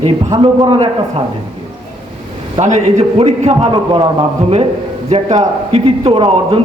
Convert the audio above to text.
এই ভালো করার একটা সার্টিফিকেট। তাহলে এই যে পরীক্ষা ভালো করার মাধ্যমে যে একটা কৃতিত্ব ওরা অর্জন।